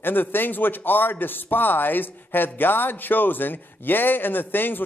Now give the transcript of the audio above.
And the things which are despised hath God chosen, yea, and the things